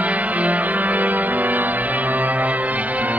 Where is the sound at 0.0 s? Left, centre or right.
Right.